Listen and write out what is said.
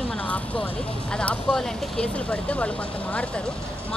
మనం ఆపుకోవాలి. అది ఆపుకోవాలంటే కేసులు పడితే వాళ్ళు కొంత మారుతారు.